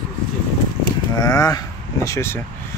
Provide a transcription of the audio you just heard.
А, ничего себе.